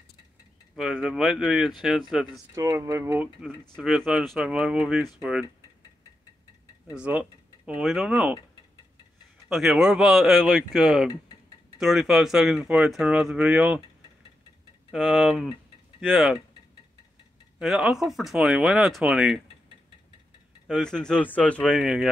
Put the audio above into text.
But there might be a chance that the storm might move, the severe thunderstorm might move eastward. As well, we don't know. Okay, we're about at like 35 seconds before I turn off the video. Yeah. I'll go for 20. Why not 20? At least until it starts raining again.